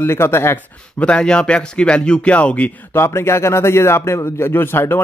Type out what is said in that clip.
लिखा होता है एक्स, बताएं यहाँ पे एक्स की वैल्यू क्या होगी। तो आपने क्या करना था, ये आपने जो साइडों।